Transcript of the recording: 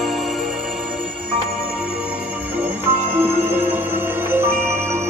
(no speech)